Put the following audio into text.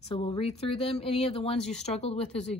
So we'll read through them. Any of the ones you struggled with as you